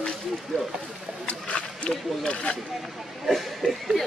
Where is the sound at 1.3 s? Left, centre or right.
Left.